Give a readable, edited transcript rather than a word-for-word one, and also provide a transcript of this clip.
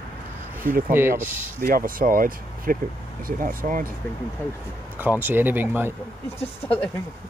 If you look on the other side, flip it. Is it that side? It's been toasted. Can't see anything, mate. He's just sat there.